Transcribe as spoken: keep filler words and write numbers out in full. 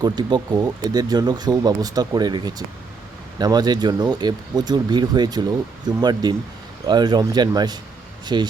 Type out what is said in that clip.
কর্তৃপক্ষ এদের জন্য সুব্যবস্থা করে রেখেছে। নামাজের জন্য এ প্রচুর ভিড় হয়েছিল জুম্মার দিন আর রমজান মাস সেই।